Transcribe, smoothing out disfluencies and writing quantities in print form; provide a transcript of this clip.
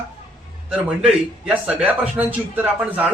तर मंडळी, या सगळ्या प्रश्नांची उत्तर आपण जाणून